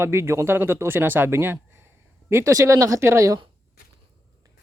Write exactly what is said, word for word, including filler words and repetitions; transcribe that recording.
Video kung talagang totoo sinasabi niya. Dito sila nakatira yo.